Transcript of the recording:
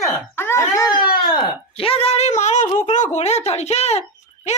અને જે દાડી મારો છોકરો ઘોડે ચડશે એ.